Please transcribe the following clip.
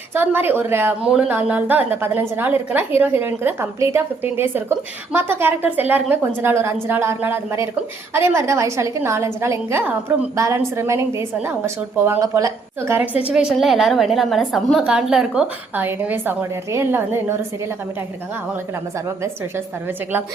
So அந்த மாதிரி ஒரு 3-4 நாள் தான். இந்த 15 நாள் இருக்குன்னா ஹீரோ ஹீரோயினுக்கு தான் கம்ப்ளீட்டாக 15 டேஸ் இருக்கும். மற்ற கேரக்டர்ஸ் எல்லாருக்குமே கொஞ்ச நாள், ஒரு 5 நாள் 6 நாள் அது மாதிரி இருக்கும். அதே மாதிரி தான் வைஷாலிக்கு 4-5 நாள் இங்கே, அப்புறம் balance remaining days வந்து அவங்க ஷூட் போவாங்க போல. ஸோ கரெக்ட் சுச்சுவேஷனில் எல்லாரும் வெண்ணிலா மேலே செம்ம காண்டில் இருக்கும். எனிவேஸ் அவங்களுடைய ரியலில் வந்து இன்னொரு சீரியலில் கமிட் ஆகியிருக்காங்க. அவங்களுக்கு நம்ம சர்வ பெஸ்ட் விஷஸ் தெரிவிச்சுக்கலாம்.